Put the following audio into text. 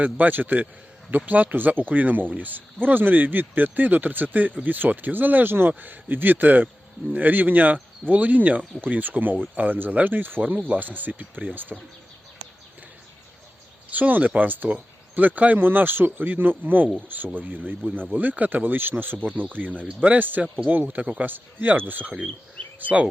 Передбачити доплату за україномовність в розмірі від 5 до 30%, залежно від рівня володіння українською мовою, але незалежно від форми власності підприємства. Шановне панство, плекаймо нашу рідну мову солов'їну, і буде велика та велична соборна Україна від Берестя по Волгу та Кавказ і аж до Сахаліну. Слава